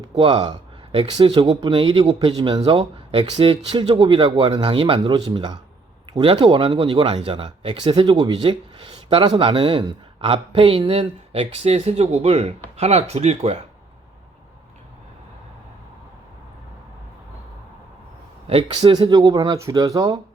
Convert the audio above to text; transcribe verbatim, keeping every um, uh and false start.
과 x제곱분의 일이 곱해지면서 x의 칠 제곱이라고 하는 항이 만들어집니다. 우리한테 원하는 건 이건 아니잖아. x의 세제곱이지? 따라서 나는 앞에 있는 x의 세제곱을 하나 줄일 거야. x의 세제곱을 하나 줄여서.